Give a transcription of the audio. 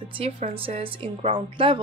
The differences in ground level.